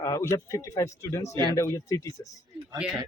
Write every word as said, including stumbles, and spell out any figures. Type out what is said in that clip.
Uh, we have fifty-five students and uh, we have three teachers. Okay.